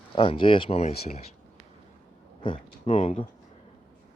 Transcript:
Anca yaş mama yeseler. Heh, ne oldu?